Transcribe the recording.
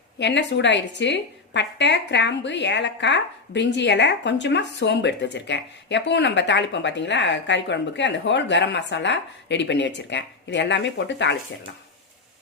எண்ணெய் சூடாயிருச்சு. பட்டை, கிராம்பு, ஏலக்காய், பிரிஞ்சி இலை, கொஞ்சமாக சோம்பு எடுத்து வச்சுருக்கேன். எப்பவும் நம்ம தாளிப்போம் பார்த்தீங்களா கறி குழம்புக்கு, அந்த ஹோல் கரம் மசாலா ரெடி பண்ணி வச்சுருக்கேன். இது எல்லாமே போட்டு தாளிச்சிடலாம்.